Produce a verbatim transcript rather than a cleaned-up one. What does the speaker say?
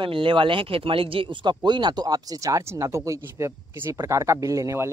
मिलने वाले हैं खेत मालिक जी, उसका कोई ना तो आपसे चार्ज ना तो कोई किसी, किसी प्रकार का बिल लेने वाले।